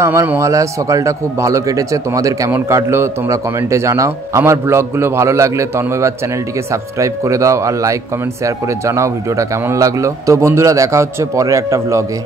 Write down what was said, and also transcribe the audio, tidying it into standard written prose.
আমার মহালয়ার সকালটা খুব ভালো কেটেছে, তোমাদের কেমন কাটলো তোমরা কমেন্টে জানাও। আমার ব্লগগুলো ভালো লাগলে তন্ময়বাদ চ্যানেলটিকে সাবস্ক্রাইব করে দাও আর like comment share করে জানাও ভিডিওটা কেমন লাগলো। তো বন্ধুরা, দেখা হচ্ছে পরের একটা ব্লগে।